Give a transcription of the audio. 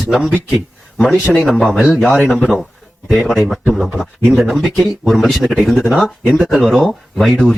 நம்பிக்கை. மனுஷனை நம்பாமல் யாரை நம்பணும்? தேவனை மட்டும் நம்பலாம். இந்த நம்பிக்கை ஒரு மனுஷனுக்கிட்ட இருந்ததுன்னா எந்த கல் வரும்? வைடூரியம்.